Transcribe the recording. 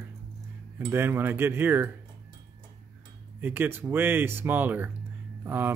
And then when I get here, it gets way smaller.